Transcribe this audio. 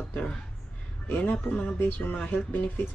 Water. Ayan na po mga bes, yung mga health benefits.